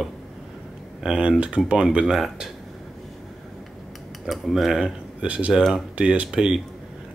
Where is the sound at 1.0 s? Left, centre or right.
Centre.